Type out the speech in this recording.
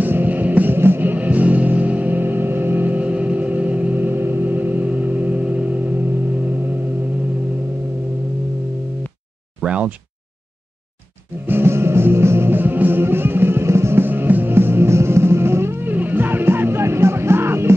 Ralj.